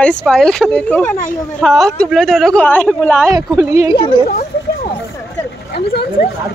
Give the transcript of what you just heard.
इस पायल को देखो। हाँ, तुम लोग दोनों को आए बुलाए हैं कुली के लिए। अमेज़न से।